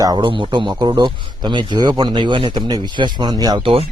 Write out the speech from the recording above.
આવડો મોટો મકરોડો તમે જોયો પણ નહીં હોય અને તમને વિશ્વાસ પણ નહીં આવતો હોય.